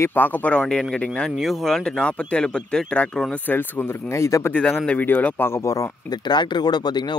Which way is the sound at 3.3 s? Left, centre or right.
Left.